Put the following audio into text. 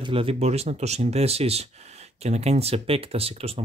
Δηλαδή μπορείς να το συνδέσεις και να κάνεις επέκταση εκτός να.